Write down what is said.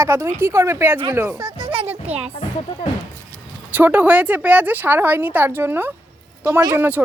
তুমি কি করবে পেঁয়াজগুলো? ছোট কেন পেঁয়াজ? ছোট হয়েছে পেঁয়াজে, সার হয়নি তার জন্য, তোমার জন্য ছোট।